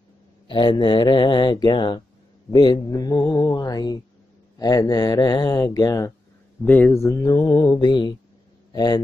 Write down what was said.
أنا راجع بدموعي، أنا راجع بذنوبي. أنا.